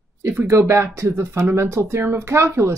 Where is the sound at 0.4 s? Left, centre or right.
Right.